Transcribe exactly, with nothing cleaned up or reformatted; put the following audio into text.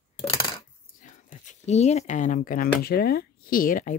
So that's here, and I'm gonna measure here. I